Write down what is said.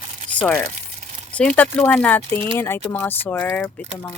Surf. So, yung tatluhan natin ay itong mga surf, itong mga